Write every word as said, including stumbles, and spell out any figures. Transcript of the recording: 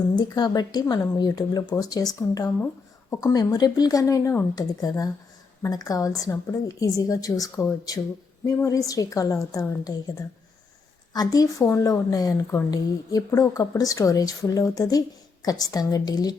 ఉంది కాబట్టి మనం యూట్యూబ్లో పోస్ట్ చేసుకుంటాము. ఒక మెమొరబుల్గానైనా ఉంటుంది కదా, మనకు కావాల్సినప్పుడు ఈజీగా చూసుకోవచ్చు, మెమొరీస్ రీకాల్ అవుతూ ఉంటాయి కదా. అదే ఫోన్లో ఉన్నాయనుకోండి, ఎప్పుడో ఒకప్పుడు స్టోరేజ్ ఫుల్ అవుతుంది, ఖచ్చితంగా డిలీట్.